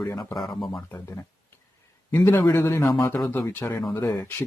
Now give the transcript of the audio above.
ವಿಡಿಯೋನ ಪ್ರಾರಂಭ ಮಾಡ್ತಾ ಇದ್ದೇನೆ. ಇಂದಿನ ವಿಡಿಯೋದಲ್ಲಿ ನಾವು ಮಾತಾಡುವಂಥ ವಿಚಾರ ಏನು ಅಂದ್ರೆ,